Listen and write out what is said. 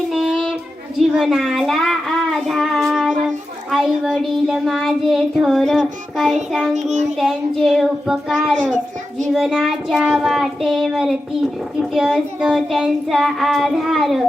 जीवनाला आधार. आई वडील माझे थोर, काय सांगू त्यांचे उपकार. जीवनाच्या वाटेवरती किती असतो त्यांचा आधार.